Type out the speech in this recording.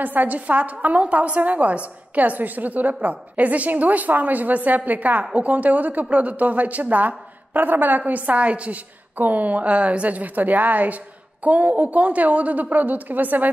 Começar de fato a montar o seu negócio, que é a sua estrutura própria. Existem duas formas de você aplicar o conteúdo que o produtor vai te dar para trabalhar com os sites, com os advertoriais, com o conteúdo do produto que você vai